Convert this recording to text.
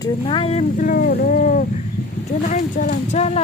Naim ki lho. Naim jalan-jalan.